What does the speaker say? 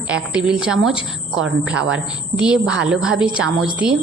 1 table চামচ cornflour দিয়ে ভালোভাবে চামচ দিয়ে।